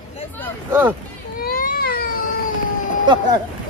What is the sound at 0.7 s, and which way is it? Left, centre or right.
Speech, centre.